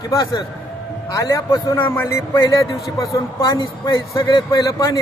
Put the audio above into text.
की बसच आल्यापासून आम्हाला पहिल्या दिवशीपासून पाणी, सगळ्यात पहिलं पाणी.